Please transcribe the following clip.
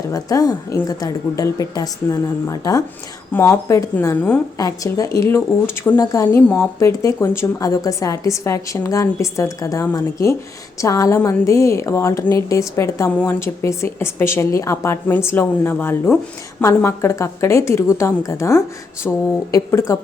తర్వాత ఇంకా తడిగుడ్డలు పెట్టేస్తున్నాను అనమాట. మాప్ పెడుతున్నాను. యాక్చువల్గా ఇల్లు ఊడ్చుకున్నా కానీ మాప్ పెడితే కొంచెం అదొక సాటిస్ఫాక్షన్గా అనిపిస్తుంది కదా మనకి. చాలామంది ఆల్టర్నేట్ డేస్ పెడతాము అని చెప్పేసి, ఎస్పెషల్లీ అపార్ట్మెంట్స్లో ఉన్న వాళ్ళు, మనం అక్కడికక్కడే తిరుగుతాం కదా. సో ఎప్పటికప్పుడు.